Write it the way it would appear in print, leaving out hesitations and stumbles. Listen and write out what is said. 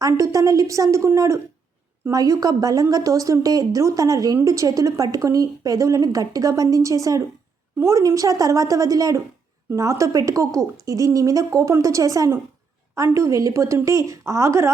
అంటూ తన లిప్స్ అందుకున్నాడు. మయూక బలంగా తోస్తుంటే ధ్రువ్ తన రెండు చేతులు పట్టుకుని పెదవులను గట్టిగా బంధించేశాడు. 3 నిమిషాల తర్వాత వదిలాడు. నాతో పెట్టుకోకు, ఇది నీ మీద కోపంతో చేశాను అంటూ వెళ్ళిపోతుంటే ఆగరా.